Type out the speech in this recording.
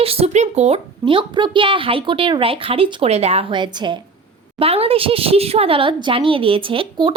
Supreme court নিয়োগ প্রক্রিয়ায় হাইকোর্টের রায় খারিজ করে দেওয়া হয়েছে। বাংলাদেশের শীর্ষ আদালত জানিয়ে দিয়েছে, কোটা।